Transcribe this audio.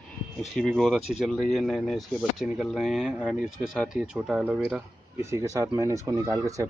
इसकी भी ग्रोथ अच्छी चल रही है, नए नए इसके बच्चे निकल रहे हैं। एंड इसके साथ ये छोटा एलोवेरा, इसी के साथ मैंने इसको निकाल के।